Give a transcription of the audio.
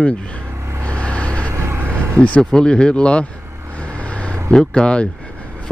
E se eu for ligeiro lá, eu caio.